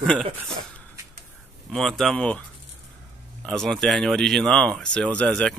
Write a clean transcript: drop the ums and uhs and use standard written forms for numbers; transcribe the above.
Montamos as lanternas original. Esse aí é o Zezé que